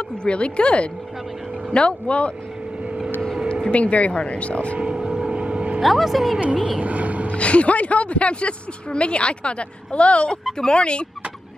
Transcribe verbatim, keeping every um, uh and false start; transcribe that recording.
Really good. Probably not. No, well, you're being very hard on yourself. That wasn't even me. I know, but I'm just, you're making eye contact. Hello, good morning.